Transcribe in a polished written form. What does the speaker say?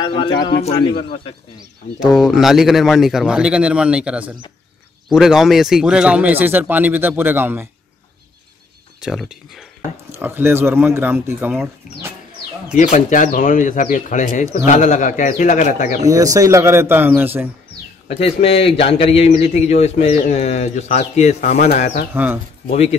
पंचायत में कोई नहीं। तो नाली का निर्माण नहीं करवा? नाली का निर्माण नहीं करा सर। पूरे गांव में ऐसे ही? पूरे गांव में ऐसे ही सर, पानी पीता है पूरे गांव में। चलो ठीक है। अखिलेश वर्मा, ग्राम टीकामोड़। ये पंचायत भवन में जैसा आप ये खड़े हैं, इसको ताला लगा, क्या ऐसे ही लगा रहता है क्या? ये ऐसे ही लगा रहता है हमेशा। अच्छा, इसमें एक जानकारी ये भी मिली थी कि जो इसमें जो शासकीय सामान आया था, हाँ, वो भी।